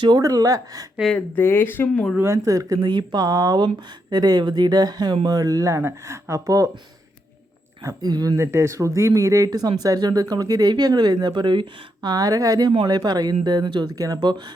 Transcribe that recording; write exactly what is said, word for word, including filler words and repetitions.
ോടുള്ള ദേഷ്യം മുഴുവൻ തീർക്കുന്നത് ഈ പാവം രേവതിയുടെ മുകളിലാണ്. അപ്പോൾ എന്നിട്ട് ശ്രുതി മീരയായിട്ട് സംസാരിച്ചുകൊണ്ട് നിൽക്കുമ്പോഴേക്ക് രവി അങ്ങോട്ട് വരുന്നത്. അപ്പോൾ രവി ആരെ കാര്യം മോളെ പറയുന്നുണ്ട് എന്ന് ചോദിക്കുകയാണ്. അപ്പോൾ.